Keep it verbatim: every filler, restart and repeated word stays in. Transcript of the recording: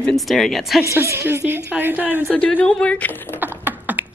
I've been staring at text messages the entire time instead of doing homework.